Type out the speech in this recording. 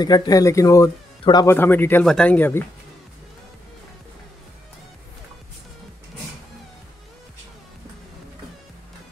Secret है, लेकिन वो थोड़ा बहुत हमें डिटेल बताएंगे अभी।